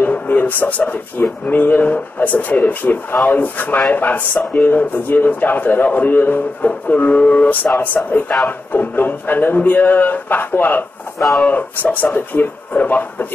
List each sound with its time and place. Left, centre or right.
0.0 s speech: left